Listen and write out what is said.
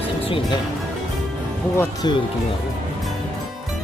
3층인데 호그와트 느낌이 나고.